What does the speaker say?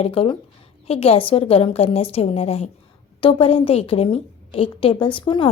Add करून हे गॅसवर गरम करण्यास ठेवणार आहे. तोपर्यंत इकडे मी 1 टेबलस्पून.